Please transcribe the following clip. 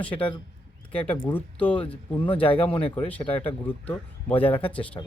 সেটাকে একটা গুরুত্বপূর্ণ জায়গা মনে করে সেটা একটা গুরুত্ব বজায় রাখার চেষ্টা।